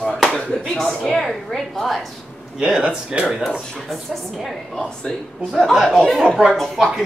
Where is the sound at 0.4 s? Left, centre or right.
Centre.